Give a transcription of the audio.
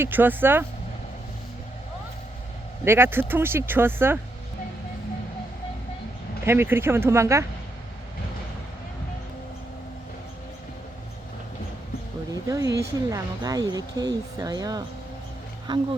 줬어? 내가 두 통씩 줬어? 뱀이 그렇게 하면 도망가? 우리도 위실나무가 이렇게 있어요. 한국.